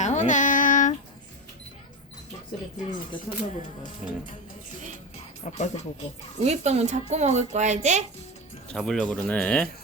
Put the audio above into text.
라온아. 목소리 들리니까 쳐다보는 거야. 응. 아빠도 보고. 우유병은 자꾸 먹을 거야 이제? 잡으려고 그러네.